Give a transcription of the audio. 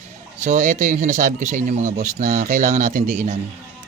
So ito yung sinasabi ko sa inyo mga boss na kailangan natin diinan.